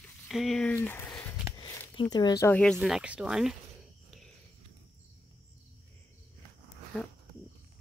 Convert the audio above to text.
And I think there is, oh, here's the next one. Oh.